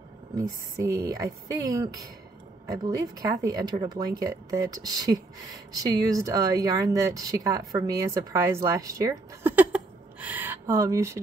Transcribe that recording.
Let me see. I believe Kathy entered a blanket that she used a yarn that she got from me as a prize last year. You should